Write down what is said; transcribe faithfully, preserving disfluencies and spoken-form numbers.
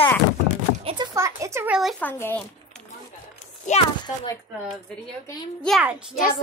It's a fun. It's a really fun game. Among Us. Yeah. Is that like the video game? Yeah, it's just.